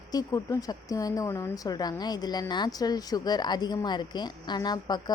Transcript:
சக்தி கூட்டும் சக்தி வாய்ந்த உணவுன்னு சொல்கிறாங்க. இதில் நேச்சுரல் சுகர் அதிகமாக இருக்குது. ஆனால் பக்க.